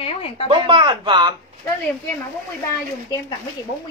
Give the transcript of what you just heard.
Áo hàng tao 43 Hạnh Phạm. Lên liền cho em mã 43 dùng cho em tặng mấy chị 40.